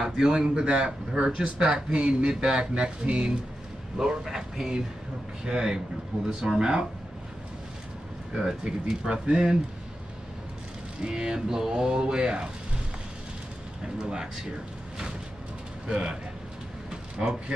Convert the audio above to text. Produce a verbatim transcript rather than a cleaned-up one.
Not dealing with that with her, just back pain, mid back, neck pain, lower back pain. Okay, we're gonna pull this arm out. Good, take a deep breath in and blow all the way out. And relax here. Good. Okay.